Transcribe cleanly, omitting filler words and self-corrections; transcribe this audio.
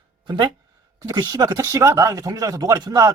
근데 그 씨발 그 택시가 나랑 이제 정류장에서 노가리 존나.